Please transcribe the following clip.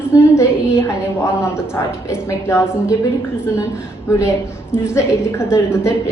Hüznünü de iyi hani bu anlamda takip etmek lazım. Gebelik hüznünün böyle %50 kadarı da